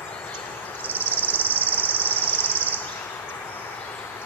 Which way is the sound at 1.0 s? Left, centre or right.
Left.